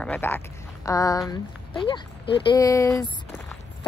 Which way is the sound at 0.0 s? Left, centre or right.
Centre.